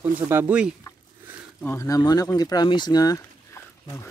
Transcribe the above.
Sa baboy. Oh, namo na akong gi-promise nga.